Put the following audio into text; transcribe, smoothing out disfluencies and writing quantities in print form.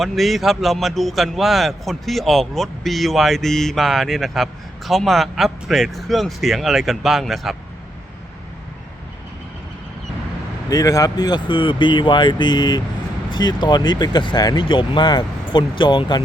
วันนี้ครับเรามาดูกันว่าคนที่ออกรถ BYD มาเนี่ยนะครับเขามาอัปเกรดเครื่องเสียงอะไรกันบ้างนะครับ นี่นะครับนี่ก็คือ BYD ที่ตอนนี้เป็นกระแสนิยมมาก คนจองกัน